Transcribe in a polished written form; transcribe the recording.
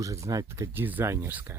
Дуже, знаєте, така дизайнерська.